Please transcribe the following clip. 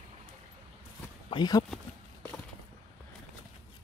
ไปครับ